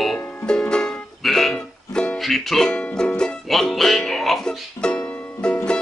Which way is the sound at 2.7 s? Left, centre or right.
Centre.